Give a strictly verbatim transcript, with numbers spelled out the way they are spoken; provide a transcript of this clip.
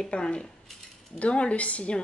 Épingle dans le sillon.